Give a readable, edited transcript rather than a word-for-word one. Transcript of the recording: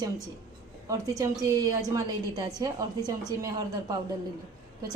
અડધી ચમચી અજમા લઈ લીધા છે, અડધી ચમચી મેં હળદર પાવડર લીધું. તો.